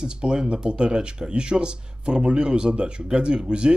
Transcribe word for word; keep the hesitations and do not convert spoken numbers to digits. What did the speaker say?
с половиной на полтора очка. Еще раз формулирую задачу. Гадир Гузей.